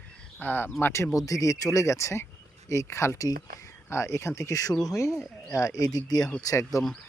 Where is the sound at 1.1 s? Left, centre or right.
Left.